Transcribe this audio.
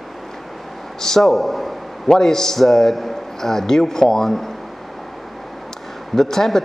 So, what is the dew point? The temperature.